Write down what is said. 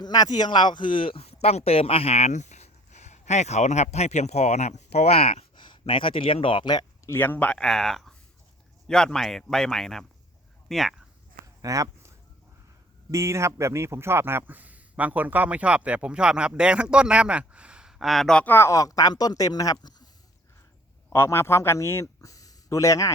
หน้าที่ของเราคือต้องเติมอาหาร ให้เขานะครับ ให้เพียงพอนะครับ เพราะว่าไหนเขาจะเลี้ยงดอกและเลี้ยงใบ ยอดใหม่ใบใหม่นะครับ เนี่ย นะครับ ดีนะครับ แบบนี้ผมชอบนะครับ บางคนก็ไม่ชอบแต่ผมชอบนะครับ แดงทั้งต้นนะครับนะ ดอกก็ออกตามต้นเต็มนะครับ ออกมาพร้อมกันนี้ ดูแลง่าย